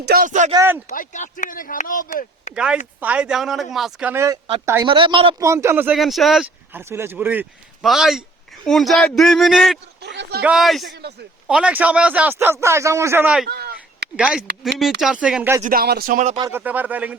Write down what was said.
4 second. ভাই, কাচ্চি এনে খানা হবে। গাইস, সাইদ এখন অনেক মাঝখানে, আর টাইমারে মারা 55 সেকেন্ড শেষ। আর চলে আসবো রে ভাই, 59, 2 মিনিট। গাইস, অনেক সময় আছে, আস্তে আস্তে আয়, সমস্যা নাই। Guys, 2 minute 4 second. Guys, যদি আমার সময়টা পার করতে পারে তাহলে কিন্তু।